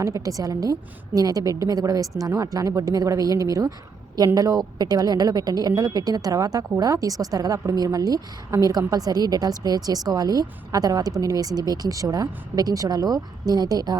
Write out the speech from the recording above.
పెట్టేసేయాలండి. నేనైతే బెడ్ మీద కూడా వేస్తున్నాను, అట్లానే బొడ్డు మీద కూడా వేయండి. మీరు ఎండలో పెట్టేవాళ్ళు ఎండలో పెట్టండి. ఎండలో పెట్టిన తర్వాత కూడా తీసుకొస్తారు కదా, అప్పుడు మీరు మళ్ళీ మీరు compulsory Dettol spray చేసుకోవాలి. ఆ తర్వాత ఇప్పుడు నేను వేసింది baking soda. Baking సోడాలో నేనైతే